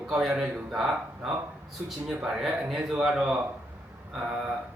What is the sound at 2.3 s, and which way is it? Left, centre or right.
Speech, centre.